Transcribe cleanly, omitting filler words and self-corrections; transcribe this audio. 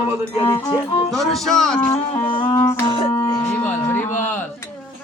বদল দিয়ে দিচ্ছে। দর্শন। হরিবল হরিবল।